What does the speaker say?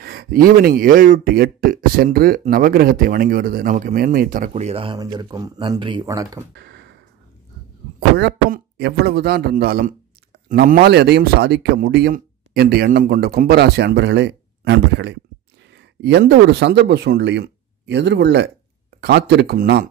Evening 7 to 8 சென்று நவகிரகத்தை வணங்கி வருவது நமக்கு மேன்மையை தரக்கூடியதாக அமைந்திருக்கும். நன்றி, வணக்கம். குழப்பம் எவ்வளவுதான் இருந்தாலும் நம்மால் எதையும் சாதிக்க முடியும் என்று எண்ணம் கொண்ட கும்பராசி அன்பர்களே, நண்பர்களே, எந்த ஒரு சந்தர்ப்ப சூழ்நிலையும் எதிர்கொள்ள காத்திருக்கும் நாம்.